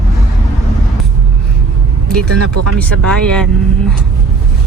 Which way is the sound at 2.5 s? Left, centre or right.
Right.